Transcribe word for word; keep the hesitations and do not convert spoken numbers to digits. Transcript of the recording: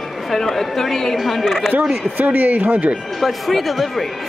If I don't, uh, thirty-eight hundred. But thirty, thirty-eight hundred. But free delivery.